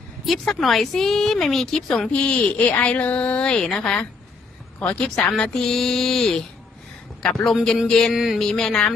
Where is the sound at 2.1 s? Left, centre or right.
Left; by 6.3 s centre.